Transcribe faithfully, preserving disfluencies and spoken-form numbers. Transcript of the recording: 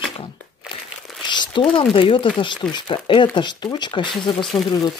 Что нам дает эта штучка? Эта штучка, сейчас я посмотрю, тут.